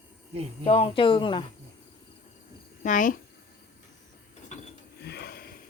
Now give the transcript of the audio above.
นี่ จองเจิงนะ ไหน